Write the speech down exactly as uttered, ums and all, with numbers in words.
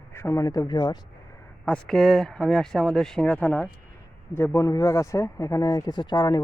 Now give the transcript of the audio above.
সম্মানিত ভিউয়ার্স, আজকে আমি আসছি আমাদের সিংড়া থানার যে বন বিভাগ আছে, এখানে কিছু চারা নিব।